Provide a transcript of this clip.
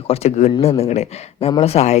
കുറച്ച് ഗണ്ണ് നിങ്ങടെ നമ്മളെ സഹായിക്കും.